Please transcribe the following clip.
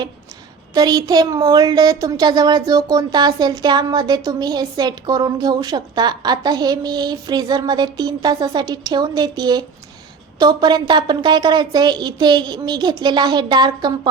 तर इथे मोल्ड तुमच्याजवळ जो कोणता असेल त्यामध्ये तुम्ही हे सेट करून घेऊ शकता. आता हे मी फ्रीझरमध्ये 3 तासासाठी ठेवून देते. तोपर्यंत आपण काय करायचं आहे, इथे मी घेतलेला आहे डार्क कंपाऊंड.